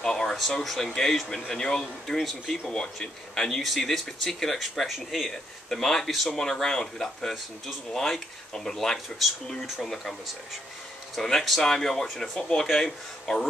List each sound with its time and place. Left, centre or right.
0.0 s a sound: centre
0.7 s speech: centre
11.1 s speech: centre